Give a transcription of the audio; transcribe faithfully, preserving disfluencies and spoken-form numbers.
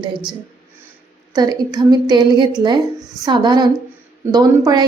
द्यायचे. तर इथं मी तेल घेतलं आहे, साधारण दोन पळ्या.